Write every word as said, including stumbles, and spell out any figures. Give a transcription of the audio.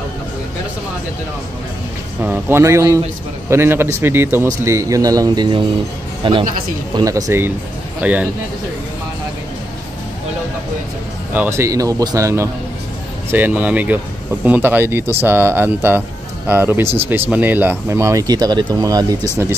Out na po yun. Pero sa mga ganito naman po, meron po. Ah, kung ano yung Arrivals pa rin. Kung ano yung naka-display dito, mostly yun na lang din yung ano, Pag naka-sale. Pag naka-sale. Ayan. Tulad nito sir, yung mga nakaganyan. All out na po yun sir. Ah, kasi inuubos na lang, no. So ayan mga amigo, pag pumunta kayo dito sa Anta, ah, Robinsons Place Manila, may mga makikita ka ditong mga latest na.